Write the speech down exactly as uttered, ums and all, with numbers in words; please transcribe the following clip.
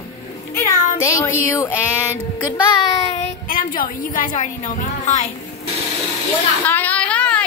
And I'm Joey. Thank you and goodbye. And I'm Joey. You guys already know me. Hi. Hi, hi, hi.